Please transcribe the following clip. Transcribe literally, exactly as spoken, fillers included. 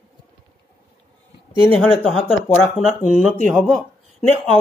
তেনেহ'লে তহঁতৰ পঢ়া শুনাৰ উন্নতি হ'ব নে?